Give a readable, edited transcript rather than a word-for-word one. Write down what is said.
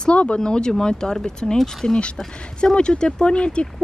Slobodno uđi u moju torbicu, neću ti ništa. Samo ću te ponijeti.